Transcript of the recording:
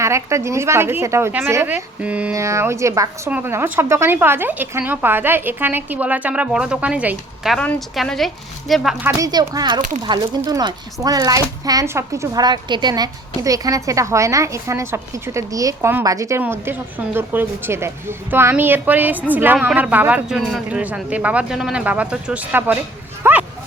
আর একটা জিনিস পাবে, সেটা হচ্ছে ওই যে বাক্স মতন জামা, সব দোকানেই পাওয়া যায়, এখানেও পাওয়া যায়। এখানে কি বলা হচ্ছে, আমরা বড় দোকানে যাই, কারণ কেন যাই যে ভাবি যে ওখানে আরও খুব ভালো, কিন্তু নয়, ওখানে লাইট ফ্যান সব কিছু ভাড়া কেটে নেয়, কিন্তু এখানে সেটা হয় না। এখানে সব কিছুটা দিয়ে কম বাজেটের মধ্যে সব সুন্দর করে গুছিয়ে দেয়। তো আমি এরপরে এসেছিলাম আমার বাবার জন্য ড্রেস আনতে। বাবার জন্য মানে বাবা তো চোস্তা পরে।